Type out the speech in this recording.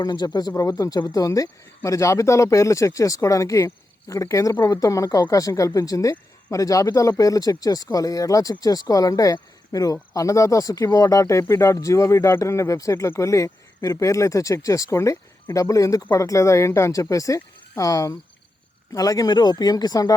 అని చెప్పేసి ప్రభుత్వం చెబుతూ ఉంది. మరి జాబితాలో పేర్లు చెక్ చేసుకోవడానికి ఇక్కడ కేంద్ర ప్రభుత్వం మనకు అవకాశం కల్పించింది. మరి జాబితాలో పేర్లు చెక్ చేసుకోవాలి. ఎలా చెక్ చేసుకోవాలంటే మీరు annadatasukhiobhava.ap.gov.in అనే వెబ్సైట్లోకి వెళ్ళి మీరు పేర్లు అయితే చెక్ చేసుకోండి. ఈ డబ్బులు ఎందుకు పడట్లేదా ఏంటా అని చెప్పేసి. అలాగే మీరు pmkisan.